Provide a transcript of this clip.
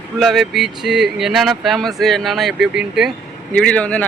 ஃபுல்லாகவே பீச்சு, இங்கே என்னென்ன ஃபேமஸ்ஸு, என்னென்ன எப்படி எப்படின்ட்டு இந்த வீடியோவில் வந்து நான்.